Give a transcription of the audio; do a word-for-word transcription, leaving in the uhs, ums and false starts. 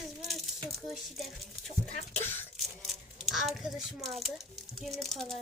Bu squishy de çok tatlı. Arkadaşım aldı. Günlük olarak.